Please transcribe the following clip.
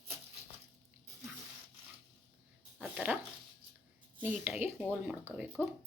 ಆ ಥರ ನೀಟಾಗಿ ಹೋಲ್ ಮಾಡ್ಕೋಬೇಕು.